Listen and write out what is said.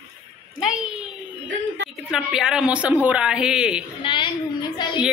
नहीं, कितना प्यारा मौसम हो रहा है। घूमने। ये।